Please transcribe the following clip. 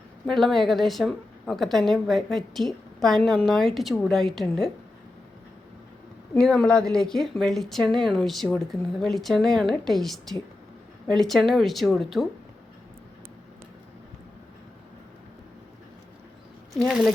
വെള്ളം ഏകദേശം ഒക്കെ തന്നെ വറ്റി പാൻ നന്നായിട്ട് ചൂടായിട്ടുണ്ട്. ഇനി നമ്മളതിലേക്ക് വെളിച്ചെണ്ണയാണ് ഒഴിച്ച് കൊടുക്കുന്നത്. വെളിച്ചെണ്ണയാണ് ടേസ്റ്റ്. വെളിച്ചെണ്ണ ഒഴിച്ച് കൊടുത്തു. ഇനി അതിലേക്ക്